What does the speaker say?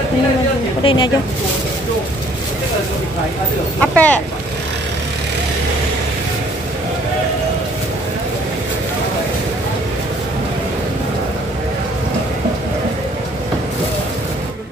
Ini masih, udah ini aja. Apa?